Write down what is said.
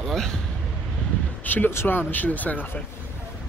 She looked around and she didn't say nothing.